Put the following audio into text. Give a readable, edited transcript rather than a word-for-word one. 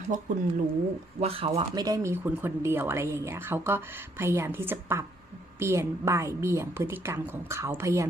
ว่าคุณรู้ว่าเขาอะไม่ได้มีคุณคนเดียวอะไรอย่างเงี้ยเขาก็พยายามที่จะปรับเปลี่ยนบ่ายเบี่ยงพฤติกรรมของเขาพยายาม